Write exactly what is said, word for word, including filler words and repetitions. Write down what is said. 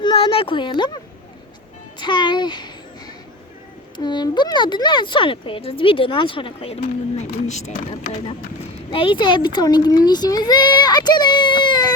Ne koyalım? Ter... Bunun adını sonra koyarız. Videodan sonra koyalım bunların minişlerin adlarını. Neyse, bir sonraki minişimizi açalım.